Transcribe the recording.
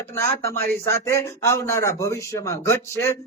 ઘટના તમારી સાથે આવનારા ભવિષ્યમાં ઘટશે.